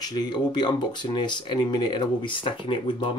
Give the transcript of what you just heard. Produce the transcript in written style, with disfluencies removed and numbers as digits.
I will be unboxing this any minute and I will be stacking it with my